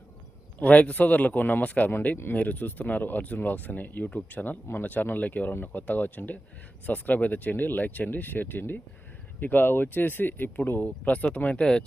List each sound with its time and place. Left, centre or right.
0.6 s speech: left
10.7 s speech: left
11.6 s speech: centre